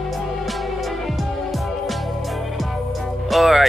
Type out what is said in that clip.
Alright.